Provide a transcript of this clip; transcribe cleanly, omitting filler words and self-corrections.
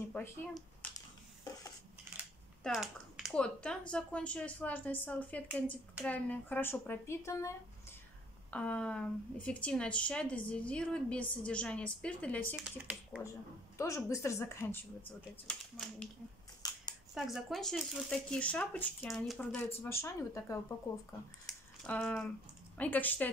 Неплохие. Так, Котта закончились влажные салфетки антибактериальные, хорошо пропитанные, эффективно очищает, дезинфицирует, без содержания спирта для всех типов кожи. Тоже быстро заканчиваются вот эти вот маленькие. Так, закончились вот такие шапочки, они продаются в Ашане, вот такая упаковка. Они, как считается,